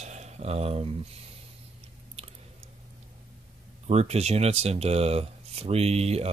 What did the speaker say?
Grouped his units into three